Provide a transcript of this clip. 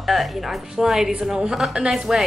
You know, I applied these in a nice way.